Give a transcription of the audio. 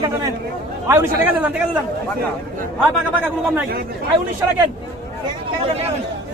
আয় 1900 টাকা দেন, টাকা দেন। আয় পাকা পাকা, কোনো কম নাই। আয় 1900 রাখেন।